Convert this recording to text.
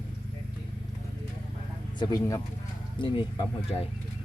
สวิงครับ นี่ปั๊มหัวใจ